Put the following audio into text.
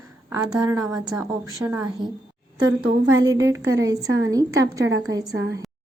आधार नावाचा ऑप्शन आहे, तर तो व्हॅलिडेट करायचा आणि कॅप्चा टाकायचा आहे.